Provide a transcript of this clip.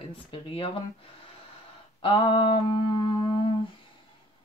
Inspirieren.